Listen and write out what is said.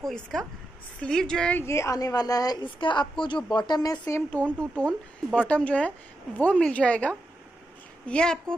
इसका स्लीव जो है ये आने वाला है। इसका आपको जो बॉटम है same tone to tone bottom जो है वो मिल जाएगा। ये आपको।